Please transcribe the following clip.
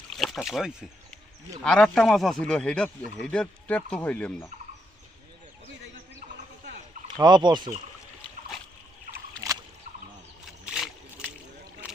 একটা তো আইছে, আর একটা মাছ আছিল, হেইডার টেপ তো হইলাম না। খাওয়া পড়ছে।